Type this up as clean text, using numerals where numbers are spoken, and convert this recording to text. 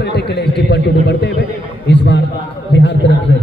के लिए स्टीफन टुडू बढ़ते हुए इस बार बिहार तरफ से।